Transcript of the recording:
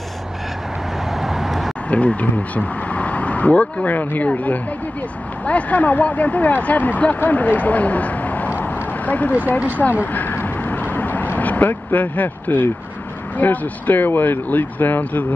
They were doing some work around here today. They did this. Last time I walked down through here, I was having to duck under these limbs. They do this every summer. I expect they have to. Yeah. There's a stairway that leads down to the